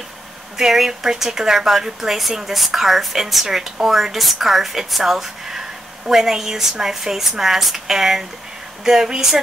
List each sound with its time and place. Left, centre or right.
0.6 s speech: centre